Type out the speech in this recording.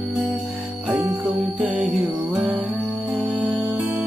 Anh không thể hiểu em.